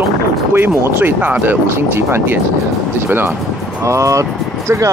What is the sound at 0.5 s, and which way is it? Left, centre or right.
Speech, right.